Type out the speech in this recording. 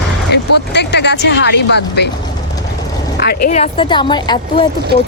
এর প্রত্যেকটা গাছে হাড়ি বাঁধবে। আর এই রাস্তাটা আমার এত এত।